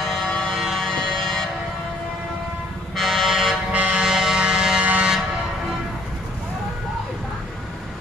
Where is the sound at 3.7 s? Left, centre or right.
Centre.